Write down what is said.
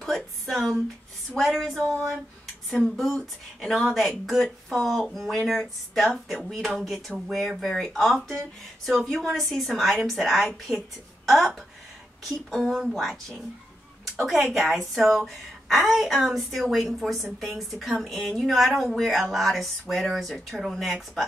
Put some sweaters on, some boots, and all that good fall winter stuff that we don't get to wear very often. So if you want to see some items that I picked up, keep on watching. Okay guys, so I am still waiting for some things to come in. You know, I don't wear a lot of sweaters or turtlenecks, but